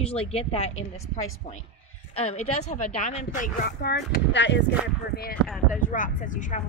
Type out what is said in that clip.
Usually get that in this price point. It does have a diamond plate rock guard that is going to prevent those rocks as you travel.